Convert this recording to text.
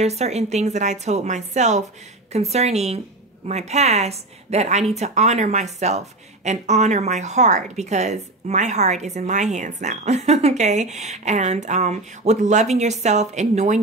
There's certain things that I told myself concerning my past that I need to honor myself and honor my heart, because my heart is in my hands now. Okay. And with loving yourself and knowing